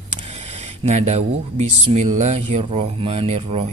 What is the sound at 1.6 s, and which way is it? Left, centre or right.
Speech, right.